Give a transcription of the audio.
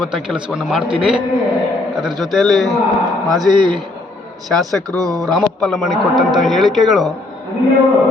ಕೆಲಸವನ್ನು ಮಾಡ್ತೀನಿ. ಅದರ ಜೊತೆಯಲ್ಲಿ ಮಾಜಿ ಶಾಸಕರು ರಾಮಪ್ಪ ಲಮಾಣಿ ಕೊಟ್ಟಂಥ ಹೇಳಿಕೆಗಳು.